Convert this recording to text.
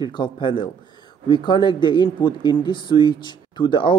Electrical panel. We connect the input in this switch to the